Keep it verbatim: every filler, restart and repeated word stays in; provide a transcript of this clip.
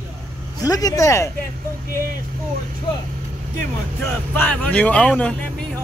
Look at that. That funky ass Ford truck. Give him a five hundred. New owner. Let me.